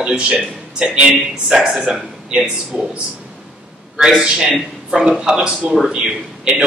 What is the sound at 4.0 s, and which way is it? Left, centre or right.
A man's voice, centre.